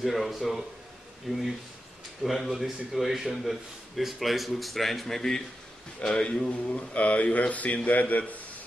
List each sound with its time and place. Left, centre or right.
0.0 s a man's voice: centre; by 8.4 s left